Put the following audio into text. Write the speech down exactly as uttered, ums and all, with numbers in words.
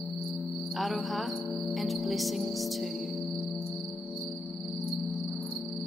Aroha and blessings to you.